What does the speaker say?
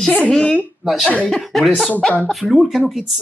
شهي. لا شهي مولاي السلطان. في الأول كانوا.